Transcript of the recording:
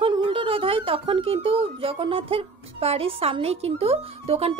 উল্টো রথ হয় তখন কিন্তু জগন্নাথের বাড়ির সামনেই কিন্তু দোকান।